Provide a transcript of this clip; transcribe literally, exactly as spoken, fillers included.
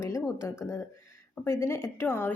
പൂത്ത് നിൽക്കുന്നത്. അപ്പോൾ ഇതിന് ഏറ്റവും ആവശ്യം.